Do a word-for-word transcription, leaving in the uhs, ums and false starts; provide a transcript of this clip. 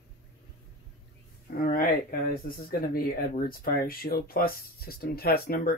Alright guys, this is going to be Edwards Fireshield Plus system test number